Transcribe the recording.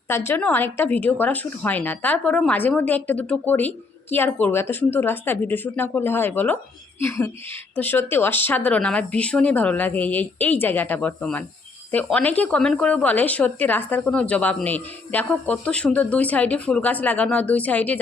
তার জন্য অনেকটা ভিডিও করা শ্যুট হয় না। তারপরেও মাঝে মধ্যে একটা দুটো করি, কি আর করবো, এত সুন্দর রাস্তা ভিডিও শ্যুট না করলে হয় বলো? তো সত্যি অসাধারণ, আমার ভীষণই ভালো লাগে এই এই জায়গাটা বর্তমান। তাই অনেকে কমেন্ট করে বলে সত্যি রাস্তার কোনো জবাব নেই। দেখো কত সুন্দর দুই সাইডে ফুল গাছ লাগানো আর দুই সাইডে।